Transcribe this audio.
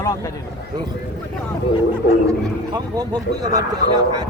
ลองกันอยู่ ของผมคุยกับบอลโจแล้วขา